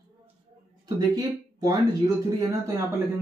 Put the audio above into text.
तो देखिए 0.03 है ना, तो यहाँ पर लिखेंगे।